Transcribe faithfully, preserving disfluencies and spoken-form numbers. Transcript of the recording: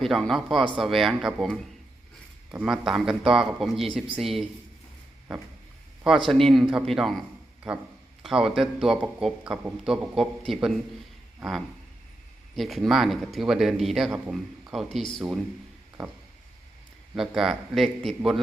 พี่น้องเนาะพ่อแสวงครับผม ก็มาตามกันต่อครับผมยี่สิบสี่ ครับ พ่อชนินครับพี่น้องครับเข้าแต่ตัวประกบครับผมตัวประกบที่เพิ่นอ่า เฮ็ดขึ้นมาเนี่ยก็ถือว่าเดินดีได้อครับผมเข้าที่ศูนย์ครับ แล้วก็เลขติดบน